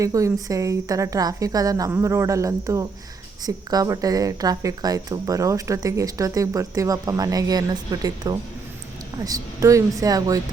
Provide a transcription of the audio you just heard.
ಹಿಂಸೆ. ಈ ಥರ ಟ್ರಾಫಿಕ್ ಆದ ನಮ್ಮ ರೋಡಲ್ಲಂತೂ ಸಿಕ್ಕಾಪಟ್ಟೆ ಟ್ರಾಫಿಕ್ ಆಯಿತು. ಬರೋ ಅಷ್ಟೊತ್ತಿಗೆ ಎಷ್ಟೊತ್ತಿಗೆ ಬರ್ತೀವಪ್ಪ ಮನೆಗೆ ಅನ್ನಿಸ್ಬಿಟ್ಟಿತ್ತು, ಅಷ್ಟು ಹಿಂಸೆ ಆಗೋಯಿತು.